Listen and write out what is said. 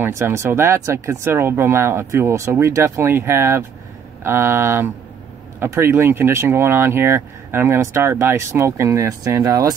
0.7. So that's a considerable amount of fuel. So we definitely have a pretty lean condition going on here, and I'm going to start by smoking this. And let's